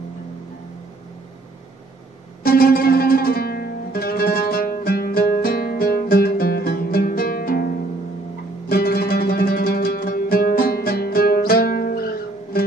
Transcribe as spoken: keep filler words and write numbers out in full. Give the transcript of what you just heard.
(no speech)